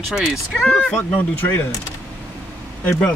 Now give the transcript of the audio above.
Trade. Who the fuck don't do trade-ins? Hey, bro.